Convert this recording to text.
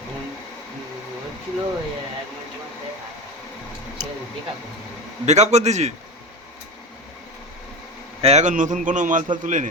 হচ্ছিল 1 মাস 2 মাস। বেকার করে। ব্রেকআপ করে দিয়েছি। হ্যাঁ, এখন নতুন কোনো মাল ফাল তুলে নে।